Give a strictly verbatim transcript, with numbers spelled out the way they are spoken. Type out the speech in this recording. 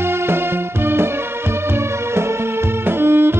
(no speech)